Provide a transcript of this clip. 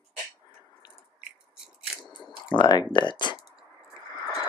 Like that.